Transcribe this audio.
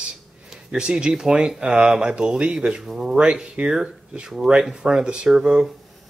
Your CG point, I believe, is right here, just right in front of the servo.